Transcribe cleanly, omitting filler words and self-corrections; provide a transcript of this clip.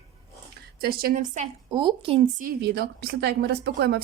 Це ще не все. У кінці відео, після того, як ми розпакуємо.